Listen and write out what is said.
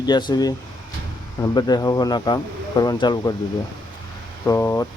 ગયા છે અને બધા હવાના કામ કરવાનું ચાલુ કરી દીધું. તો.